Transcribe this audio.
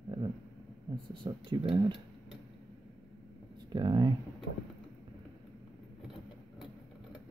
I haven't messed this up too bad. This guy.